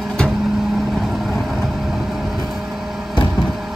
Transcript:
(no speech)